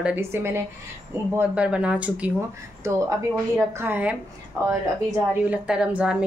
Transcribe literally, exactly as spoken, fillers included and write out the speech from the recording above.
इसे मैंने बहुत बार बना चुकी हूँ, तो अभी वही रखा है और अभी जा रही हूँ, लगता है रमज़ान में।